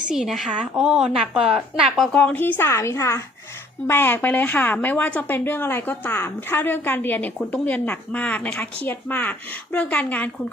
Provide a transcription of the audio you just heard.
4นะคะ โอ้หนักกว่ากองที่3อีกค่ะ แบกไปเลยค่ะ ไม่ว่าจะเป็นเรื่องอะไรก็ตาม ถ้าเรื่องการเรียนเนี่ยคุณต้องเรียนหนักมากนะคะ เครียดมาก เรื่องการงานคุณ